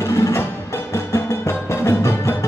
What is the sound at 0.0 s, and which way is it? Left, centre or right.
Music, left.